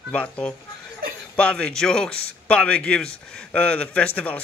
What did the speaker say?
Vato. Pave jokes. Pave gives the festival.